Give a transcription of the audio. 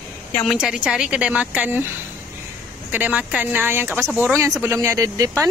Yang mencari-cari kedai makan yang kat Pasar Borong yang sebelum ni ada di depan.